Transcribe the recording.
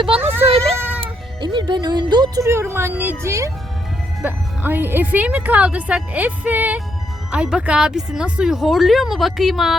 Bana söyle. Emir, ben önde oturuyorum anneciğim. Ay Efe'yi mi kaldırsak? Efe. Ay bak abisi nasıl uyuyor. Horluyor mu bakayım abi?